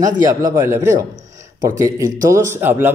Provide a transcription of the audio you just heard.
Nadie hablaba el hebreo, porque todos hablaban.